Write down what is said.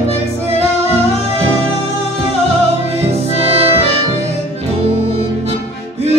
¿Qué será mi sufrimiento?